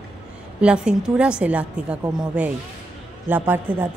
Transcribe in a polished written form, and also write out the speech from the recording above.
La cintura es elástica, como veis. La parte de atrás.